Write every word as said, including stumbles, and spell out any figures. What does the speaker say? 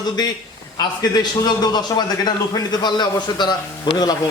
যদি আজকে যে সুযোগ দেবো দর্শক ভাইদেরকে, এটা লুফে নিতে পারলে অবশ্যই তারা ভবিষ্যতে লাভ।